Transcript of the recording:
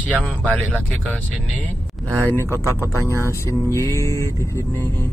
Siang balik lagi ke sini. Nah, ini kota-kotanya Xinyi di sini.